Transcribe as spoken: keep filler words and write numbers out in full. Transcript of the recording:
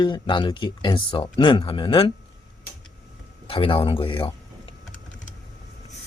나누기 answer는 하면은 답이 나오는 거예요.